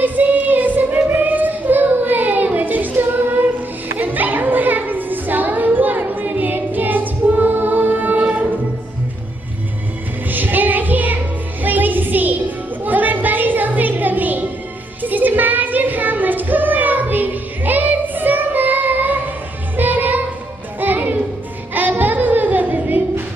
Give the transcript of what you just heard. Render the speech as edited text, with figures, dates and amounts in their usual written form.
See a summer breeze blow away a winter storm, and find out what happens to solid water when it gets warm. And I can't wait to see what my buddies all think of me. Just imagine how much cooler I'll be in summer. Ba-da, ba-doo, ba-ba-ba-ba-ba-boo.